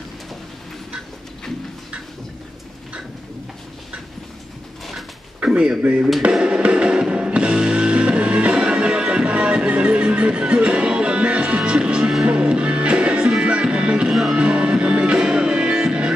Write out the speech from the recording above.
Come here, baby. You know you climbing up a log with the way you make good for all the nasty tricks you pull. Seems like we're making up more than we're making love.